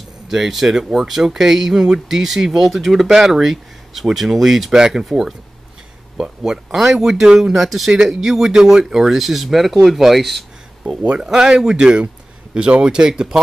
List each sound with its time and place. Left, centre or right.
0.3 s speech: centre
3.1 s speech: centre
6.1 s speech: centre
11.2 s speech: centre